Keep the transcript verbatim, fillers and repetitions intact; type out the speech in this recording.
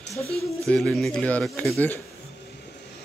तो ये लेने के लिए आ रखे थे।